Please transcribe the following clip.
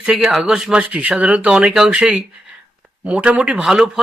থেকে আগস্ট মাসটি সাধারণত অনেকাংশেই মোটামুটি ভালো ফল।